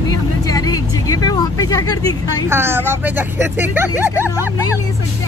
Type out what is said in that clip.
हम लोग जा रहे हैं एक जगह पे, वहाँ पे जाकर दिखाएंगे। हाँ, वहाँ पे जाकर दिखाएंगे। इसका नाम नहीं ले सकते।